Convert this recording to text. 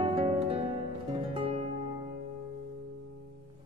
(no speech)